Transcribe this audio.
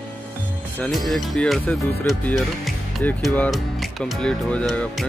यानी एक पियर से दूसरे पियर एक ही बार कंप्लीट हो जाएगा फ्रेंड।